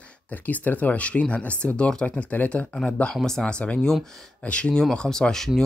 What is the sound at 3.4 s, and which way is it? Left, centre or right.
Speech, centre.